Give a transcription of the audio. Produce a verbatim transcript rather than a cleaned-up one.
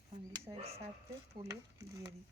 Fungicide সারতে তুলে দিয়ে দিই।